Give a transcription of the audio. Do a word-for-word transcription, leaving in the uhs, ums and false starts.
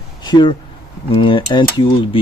Here, and you will be.